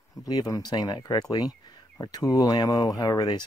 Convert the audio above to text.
I believe I'm saying that correctly, or Tulammo, however they